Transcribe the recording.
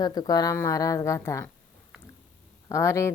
तुकाराम महाराज गाथा. अरे.